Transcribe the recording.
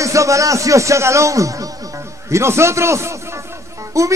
Palacios Chacalón. Y nosotros,